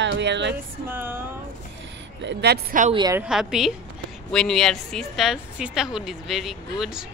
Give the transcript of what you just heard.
We are like, that's how we are happy when we are sisters. Sisterhood is very good.